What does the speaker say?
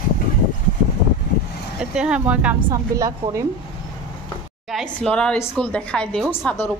এতিয়াহে মই কাম চামবিলাক কৰিম। গাইছ, ল'ৰাৰ স্কুল দেখাই দিওঁ চাদৰ।